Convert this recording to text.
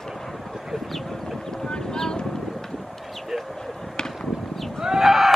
Yeah.